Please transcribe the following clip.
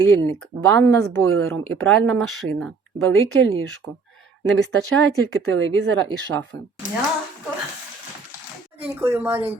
Холодильник, ванна з бойлером і пральна машина, велике ліжко. Не вистачає тільки телевізора і шафи. Мягко. Маленькую маленькую.